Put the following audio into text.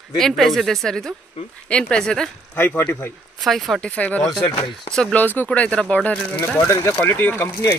ಏನು ಪ್ರೈಸ್ ಇದೆ ಸರ್ ಇದು? ಏನು ಪ್ರೈಸ್ ಇದೆ? 545. 545 ಬರುತ್ತೆ. Wholesale price. So ಬ್ಲೌಸ್ಗೂ ಕೂಡ ಈ ಥರ ಬಾರ್ಡರ್ ಇರುತ್ತೆ. ಬಾರ್ಡರ್ ಇದೆ, ಕ್ವಾಲಿಟಿ ಕಂಪ್ನಿ.